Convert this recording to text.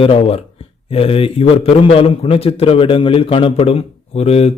ஆவார். இவர் பெரும்பாலும் குணச்சித்திர வேடங்களில் காணப்படும் ஒரு.